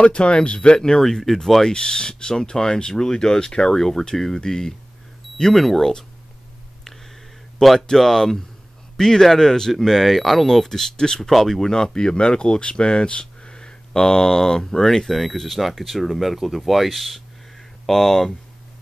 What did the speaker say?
Of times veterinary advice sometimes really does carry over to the human world. But be that as it may, I don't know if this probably would not be a medical expense or anything, because it's not considered a medical device.